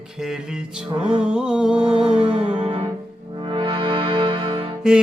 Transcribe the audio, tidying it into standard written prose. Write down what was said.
খেলিছ।